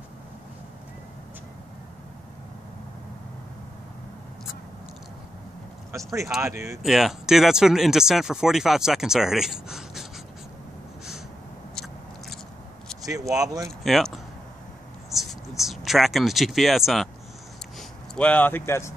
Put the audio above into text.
That's pretty high, dude. Yeah. Dude, that's been in descent for 45 seconds already. See it wobbling? Yeah. It's tracking the GPS, huh? Well, I think that's